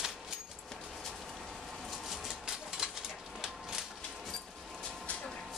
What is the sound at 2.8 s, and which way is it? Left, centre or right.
Pigeon, right.